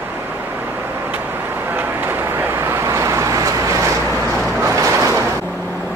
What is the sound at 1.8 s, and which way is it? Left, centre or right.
Vehicle, right.